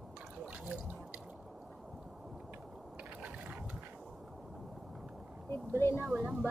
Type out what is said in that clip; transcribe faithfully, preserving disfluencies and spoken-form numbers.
Libre na, walang.